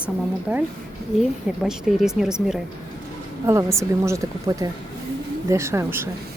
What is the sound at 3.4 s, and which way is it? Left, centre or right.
A woman's voice, centre.